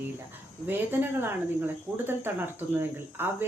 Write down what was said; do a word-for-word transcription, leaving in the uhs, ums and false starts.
വേദനകളാണ് നിങ്ങളെ കൂടുതൽ തളർത്തുന്നതെങ്കിൽ ആ.